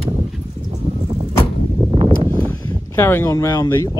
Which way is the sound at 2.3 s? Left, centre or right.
Centre.